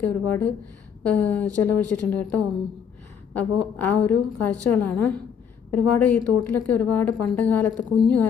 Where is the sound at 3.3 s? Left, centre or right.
Centre.